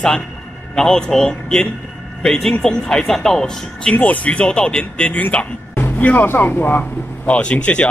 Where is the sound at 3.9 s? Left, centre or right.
Left.